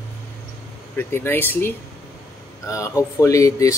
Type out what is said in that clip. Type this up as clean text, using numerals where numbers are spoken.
Pretty nicely. Hopefully this